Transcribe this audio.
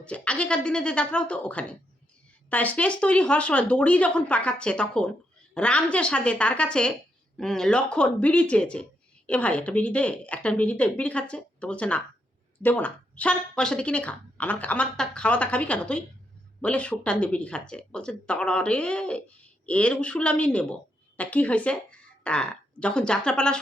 হচ্ছে। আগেকার দিনে যে যাত্রা হতো ওখানে। তাই স্টেজ তৈরি হওয়ার সময় দড়ি যখন পাকাচ্ছে তখন রাম যে সাজে তার কাছে লক্ষণ বিড়ি চেয়েছে। এ ভাই একটা বিড়ি দে, একটা বিড়ি দে, বিড়ি খাচ্ছে। তো বলছে না দেবো না, সার পয়সা দিয়ে কিনে খা, আমার আমার তা খাওয়া তা খাবি কেন তুই, বলে সুকটান দিয়ে বিড়ি খাচ্ছে। বলছে দাঁড়া রে, এর উসুল আমি নেব। তা কি হয়েছে, তা যখন যাত্রাপালা।